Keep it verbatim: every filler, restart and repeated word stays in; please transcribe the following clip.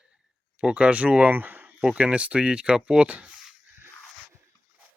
Покажу вам, поки не стоїть капот.